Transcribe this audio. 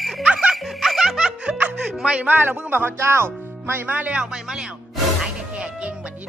ไม่มาแล้วมึงบอกเขาเจ้า ไม่มาแล้ว ไม่มาแล้ว ขายได้แค่เก่งบัดนี้